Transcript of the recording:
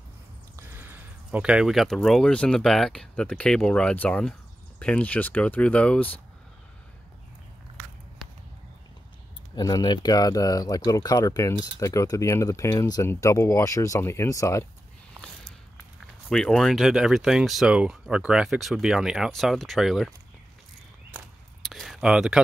Okay, we got the rollers in the back that the cable rides on. Pins just go through those. And then they've got like little cotter pins that go through the end of the pins and double washers on the inside. We oriented everything so our graphics would be on the outside of the trailer. The